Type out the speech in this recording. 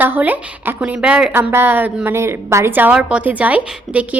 তাহলে এখন এবার আমরা মানে বাড়ি যাওয়ার পথে যাই, দেখি।